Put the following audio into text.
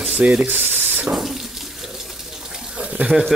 Seres.